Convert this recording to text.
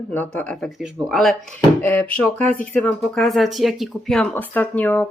No to efekt już był, ale przy okazji chcę Wam pokazać, jaki kupiłam ostatnio.